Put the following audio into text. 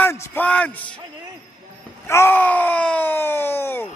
Punch, punch! Oh!